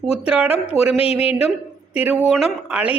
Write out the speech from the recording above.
உத்ராடம் பொறுமை வேண்டும். திருவோணம் அலை.